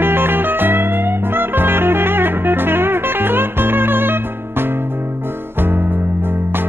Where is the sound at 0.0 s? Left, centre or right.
Right.